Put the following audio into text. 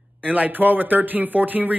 And like 12 or 13, 14